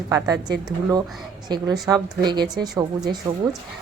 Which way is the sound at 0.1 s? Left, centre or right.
Centre.